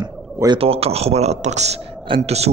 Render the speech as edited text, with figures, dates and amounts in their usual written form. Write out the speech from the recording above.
ويتوقع خبراء الطقس أن تسود.